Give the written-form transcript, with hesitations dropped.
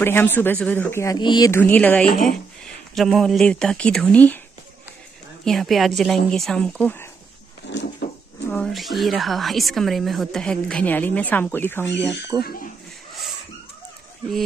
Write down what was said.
हम सुबह सुबह धो के आ गए। ये धुनी लगाई है, रमोल देवता की धुनी। यहाँ पे आग जलाएंगे शाम को। और ये रहा, इस कमरे में होता है घनियाली, मैं शाम को दिखाऊंगी आपको। ये।